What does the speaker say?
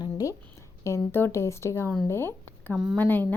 అండి. ఎంతో టేస్టీగా ఉండే కమ్మనైన.